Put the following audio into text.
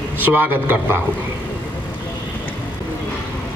स्वागत करता हूँ।